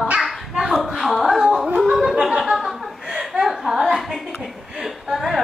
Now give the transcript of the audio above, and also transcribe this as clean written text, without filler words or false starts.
Nó hụt thở luôn. Nó hụt thở lại. Tao nói.